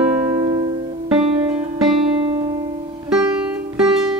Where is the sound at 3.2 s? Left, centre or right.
Centre.